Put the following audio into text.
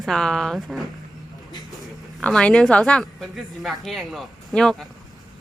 สองสาม เอาใหม่หนึ่งสองสาม เพิ่นคือสิมักแห้งเนาะ ยก